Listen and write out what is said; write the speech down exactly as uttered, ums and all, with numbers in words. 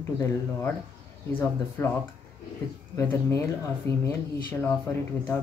To the Lord is of the flock, whether male or female, he shall offer it without.